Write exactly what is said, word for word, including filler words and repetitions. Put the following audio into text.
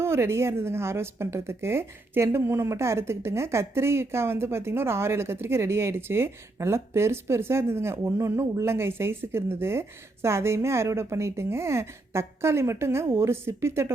ரெடியாக இருந்ததுங்க ஹார்வெஸ்ட் பண்ணுறதுக்கு. ரெண்டு மூணு மட்டும் அறுத்துக்கிட்டுங்க. கத்திரிக்காய் வந்து பார்த்திங்கன்னா ஒரு ஆறு ஏழு கத்திரிக்காய் ரெடி ஆகிடுச்சு. நல்லா பெருசு பெருசாக இருந்ததுங்க. ஒன்று ஒன்று உள்ளங்கை சைஸுக்கு இருந்தது. ஸோ அதையுமே அறுவடை பண்ணிட்டுங்க. தக்காளி மட்டுங்க ஒரு சிப்பித்தட்டை.